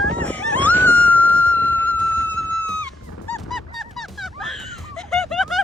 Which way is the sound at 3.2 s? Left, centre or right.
Centre.